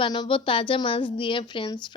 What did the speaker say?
বানাবো তাজা মাছ দিয়ে ফ্রেঞ্চ।